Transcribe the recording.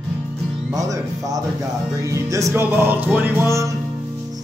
Mother and Father God, bringing you Disco Ball 21.